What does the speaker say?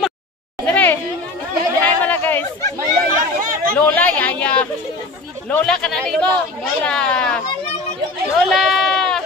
Dire. Hi mala guys. Lola, yaya. Lola kana nimo. Lola. Lola.